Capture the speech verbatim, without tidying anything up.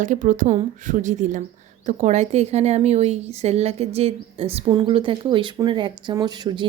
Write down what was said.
কালকে প্রথম সুজি দিলাম। তো কড়াইতে এখানে আমি ওই সেরেলাকের যে স্পুনগুলো থাকে ওই স্পুনের এক চামচ সুজি।